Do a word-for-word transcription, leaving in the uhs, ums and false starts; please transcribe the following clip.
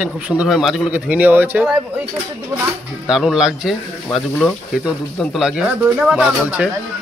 খুব সুন্দরভাবে মাছগুলোকে ধুয়ে নেওয়া হয়েছে, দারুণ লাগছে মাছগুলো, খেতেও দুর্দান্ত লাগে মা বলছে।